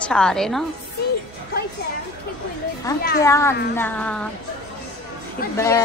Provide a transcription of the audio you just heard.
No? Sì, poi c'è anche quello di Anche Anna. Che bello.